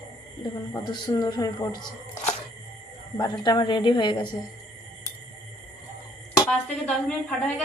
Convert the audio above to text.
দেখুন কত সুন্দর হয়ে পড়ছে। বাটারটা আমার রেডি হয়ে গেছে। 5 থেকে 10 মিনিট ফাটা হয়ে গেছে।